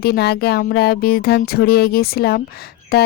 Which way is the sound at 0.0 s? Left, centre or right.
Left.